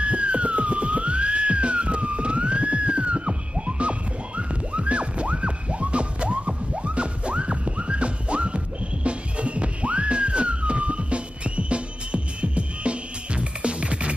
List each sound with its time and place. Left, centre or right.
0.0 s music: right